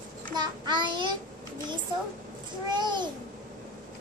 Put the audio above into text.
The iron diesel train.